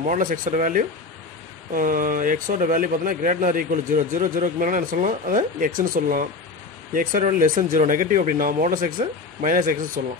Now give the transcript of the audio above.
Modulus எக்ஸோட value பார்த்தீங்கன்னா greater or equal 0, 0 ஜீரோக்கு மேலே என்ன சொல்லலாம்? அதை எக்ஸ்னு சொல்லலாம். எக்ஸோட value less 0 negative அப்படின்னா modulus X minus எக்ஸ்னு சொல்லலாம்.